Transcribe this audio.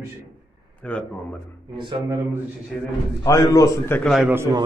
Bir şey. Evet Muhammed'im. İnsanlarımız için, şeylerimiz için. Hayırlı olsun, tekrar hayırlı olsun.